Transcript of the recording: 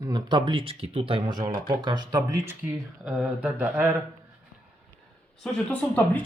Tabliczki, tutaj może Ola pokaż, tabliczki DDR. Słuchajcie, to są tabliczki.